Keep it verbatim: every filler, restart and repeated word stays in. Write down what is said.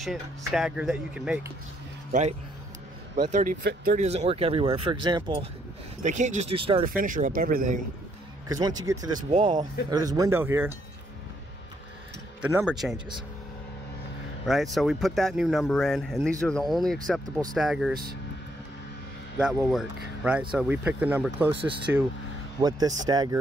Stagger that you can make, right? But thirty, thirty doesn't work everywhere. For example, they can't just do starter finisher up everything, because once you get to this wall or this window here, the number changes, right? So we put that new number in, and these are the only acceptable staggers that will work, right? So we pick the number closest to what this stagger